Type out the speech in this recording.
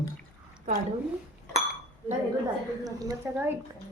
કાઢો ને. મરચા.